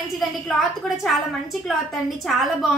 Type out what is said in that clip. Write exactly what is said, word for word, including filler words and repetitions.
మంచిదండి. క్లాత్ కూడా చాలా మంచి క్లాత్ అండి, చాలా బాగుంది.